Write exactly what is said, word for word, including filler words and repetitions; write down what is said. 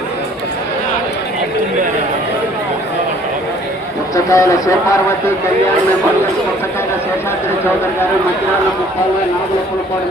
పుచ్చకాయల Shivaparvati Kalyan memorial పుచ్చకాయల Seshadri Chowdary గారు, మధ్యరాల ముప్పాళ్ళ, నాగులుప్పలపాడు.